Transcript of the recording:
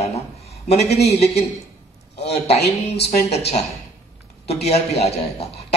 ना। मैंने कहा नहीं, लेकिन टाइम स्पेंड अच्छा है तो टीआरपी आ जाएगा।